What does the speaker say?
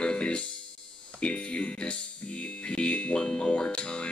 This. If you diss BP one more time.